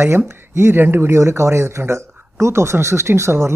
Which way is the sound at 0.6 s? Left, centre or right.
Right.